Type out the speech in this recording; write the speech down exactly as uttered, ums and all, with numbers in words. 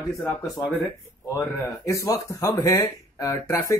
जी sir, आपका स्वागत है। और इस वक्त हम हैं ट्रैफिक।